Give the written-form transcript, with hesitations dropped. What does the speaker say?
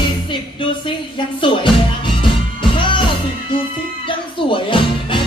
40ดูซิยังสวยเลยฮะ 50ดูซิยังสวยอ่ะ แม่